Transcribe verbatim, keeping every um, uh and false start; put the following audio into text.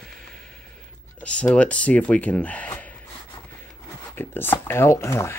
So let's see if we can get this out. Uh,